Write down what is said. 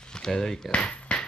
Okay, there you go.